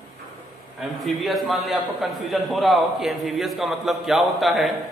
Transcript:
Amphibious मान लिया आपको कंफ्यूजन हो रहा हो कि एम्फीबियस का मतलब क्या होता है।